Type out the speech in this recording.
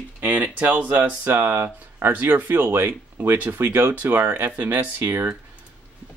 And it tells us our zero fuel weight, which if we go to our FMS here,